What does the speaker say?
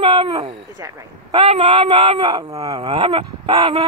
Is that right?